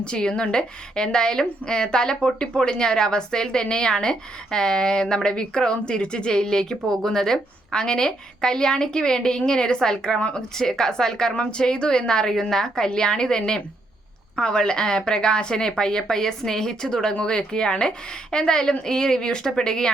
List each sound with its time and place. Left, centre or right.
0.0 s a woman's voice: left